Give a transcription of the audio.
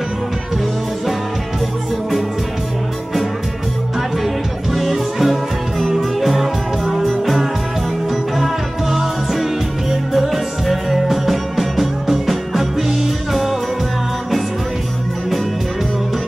Girls are so tan. I dig a French bikini on the by a palm tree in the sand. I've been all around this great big world.